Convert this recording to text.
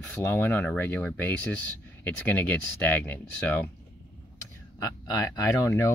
Flowing on a regular basis, it's going to get stagnant. So I don't know.